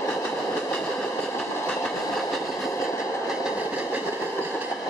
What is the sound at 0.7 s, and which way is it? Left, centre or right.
Train, centre.